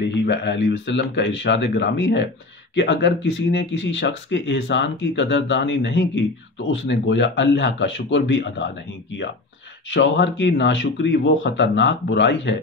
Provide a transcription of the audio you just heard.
अलैहि वसल्लम का इरशाद गिरामी है कि अगर किसी ने किसी शख्स के एहसान की कदरदानी नहीं की तो उसने गोया अल्लाह का शुक्र भी अदा नहीं किया। शौहर की नाशुक्री वो ख़तरनाक बुराई है।